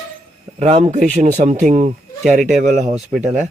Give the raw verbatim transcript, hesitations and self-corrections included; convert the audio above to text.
Ram Krishna something charitable hospital है।